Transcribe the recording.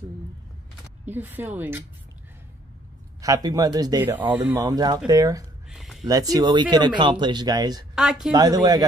You're filming. Happy Mother's Day to all the moms out there. Let's see what we can accomplish, guys. I can't By the way, I got